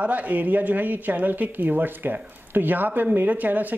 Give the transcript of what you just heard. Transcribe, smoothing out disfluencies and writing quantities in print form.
Area जो है ये चैनल के कीवर्ड्स का है। तो यहाँ पे मेरे चैनल से।